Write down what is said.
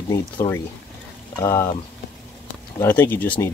Need three. But I think you just need